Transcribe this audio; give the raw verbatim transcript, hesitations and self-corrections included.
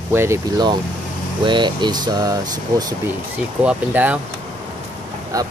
Where they belong, where is uh, supposed to be. See, go up and down, up.